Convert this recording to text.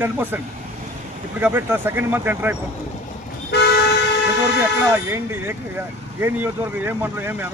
10% ఇప్పుడు కాబట్టి second month enter అయిపోతుంది. ఇంతవరకు ఎక్కడ ఏంటి ఏ నియోజకవర్గం ఏ మండలం ఏమి.